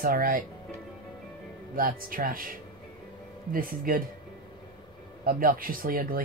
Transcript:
Alright. That's trash. This is good. Obnoxiously ugly.